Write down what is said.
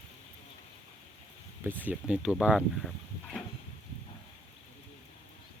ไปเสียบในตัวบ้านนะครับ